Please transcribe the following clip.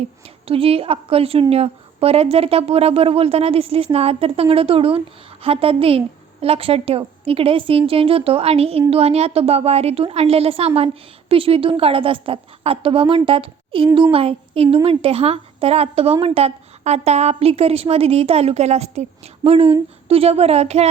तुझी अक्कल शून्य. परत जर त्या पोराबरोबर बोलताना दिसलीस ना तर तंगडं तोडून हातात देईन, लक्षात ठेव. इकडे सीन चेंज होतो आणि इंदू आणि आतोबा वारीतून आणलेलं सामान पिशवीतून काढत असतात. आतोबा म्हणतात, इंदू माय. इंदू म्हणते, हां. तर आतोबा म्हणतात, आता आपली करिश्मा दिदी तालुक्याला असते, म्हणून तुझ्याबरोबर खेळायला.